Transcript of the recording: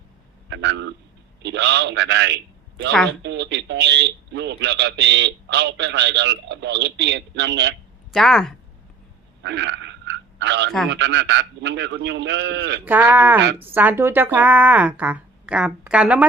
อันนั้นที่เดี๋ยวก็ได้ เดี๋ยว ค่ะ หลวงปู่สิไปรูปแล้วก็สิเอาไปให้ก็บอกเอฟซีนำเนี่ย จ้า เอา ค่ะ อนุโมทนาสาธุนำเด้อคุณโยมเด้อ ค่ะ สาธุเจ้าค่ะ ค่ะ กราบนมั